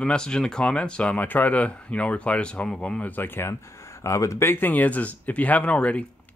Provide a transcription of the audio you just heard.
A message in the comments. I try to, reply to some of them as I can. But the big thing is if you haven't already,